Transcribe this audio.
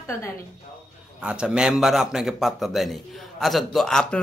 দেয়নি। আচ্ছা, মেম্বার আপনাকে পাত্তা দেয়নি। আচ্ছা, তো আপনারা।